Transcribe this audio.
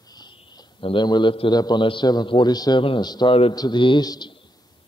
And then we lifted up on that 747 and started to the east.